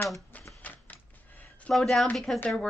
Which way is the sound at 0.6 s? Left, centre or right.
Left.